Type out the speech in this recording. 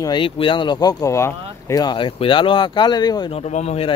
Ahí cuidando los cocos, va. Dijo, cuidarlos acá, le dijo, y nosotros vamos a ir.